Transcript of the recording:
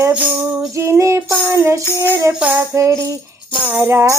પ્રભુજીને પાન share પાખડી, મારા.